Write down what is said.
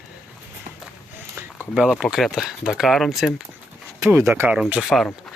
Кобила покрита Дакаром цим. Ту, Дакаром, Джафаром.